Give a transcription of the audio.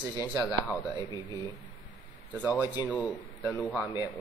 事先下载好的 APP，这时候会进入登录画面。